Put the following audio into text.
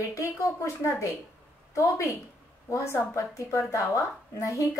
बेटी को कुछ न दे तो भी वह संपत्ति पर दावा नहीं।